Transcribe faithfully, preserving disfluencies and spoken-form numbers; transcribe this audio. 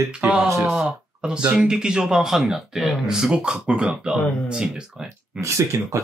っていう話です。あの、新劇場版派になって、すごくかっこよくなったシーンですかね。うん、奇跡の価